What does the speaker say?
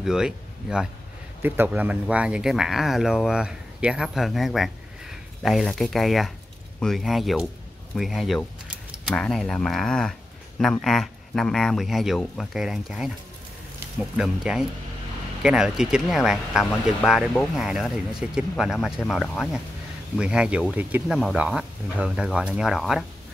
Rưỡi. Rồi tiếp tục là mình qua những cái mã lô giá thấp hơn ha các bạn. Đây là cái cây 12 vụ, 12 vụ. Mã này là mã 5A, 5A 12 vụ và cây đang cháy nè, một đùm cháy. Cái này là chưa chín nha các bạn, tầm khoảng chừng 3 đến 4 ngày nữa thì nó sẽ chín và nó mà sẽ màu đỏ nha. 12 vụ thì chín nó màu đỏ, thường thường ta gọi là nho đỏ đó.